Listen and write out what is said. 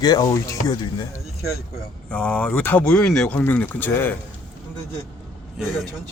이게 아우, 이케아도 있네. 네, 이케아 있고요. 아, 여기 다 모여 있네요, 광명역 근처에. 네. 근데 이제 여기가 예. 전체.